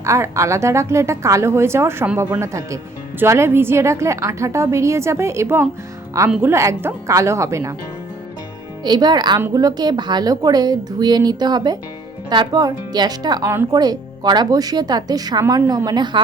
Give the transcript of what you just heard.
আর আলাদা রাখলে এটা কালো হয়ে যাওয়ার সম্ভাবনা থাকে। জলে ভিজিয়ে রাখলে আঠাটাও বেরিয়ে যাবে এবং আমগুলো একদম কালো হবে না। এবার আমগুলোকে ভালো করে ধুয়ে নিতে হবে। তারপর গ্যাসটা অন করে কড়া বসিয়ে তাতে সামান্য মানে।